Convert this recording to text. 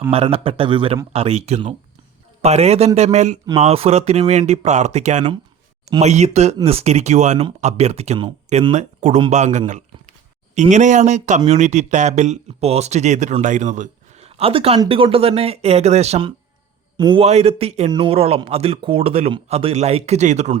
മരണപ്പെട്ട വിവരം അറിയിക്കുന്നു. പരേതന്റെ മേൽ മഗ്ഫിറത്തിനു വേണ്ടി പ്രാർത്ഥിക്കാനും മയ്യിത്ത് നിസ്കരിക്കുവാനും അഭ്യർത്ഥിക്കുന്നു എന്ന് കുടുംബാംഗങ്ങൾ. ഇങ്ങനെയാണ് കമ്മ്യൂണിറ്റി ടാബിൽ പോസ്റ്റ് ചെയ്തിട്ടുണ്ടായിരുന്നത്. അത് കണ്ടുകൊണ്ട് തന്നെ ഏകദേശം 3800ഓളം, അതിൽ കൂടുതലും അത് ലൈക്ക് ചെയ്തിട്ടുണ്ട്.